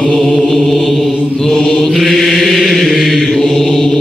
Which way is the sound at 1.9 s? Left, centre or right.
Centre.